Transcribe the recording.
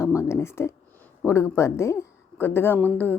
మగ్గనిస్తే ఉడికిపోద్ది. కొద్దిగా ముందు.